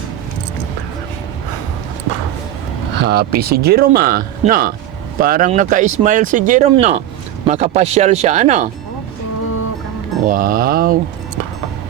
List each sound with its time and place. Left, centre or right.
3.0 s speech: right
10.2 s speech: right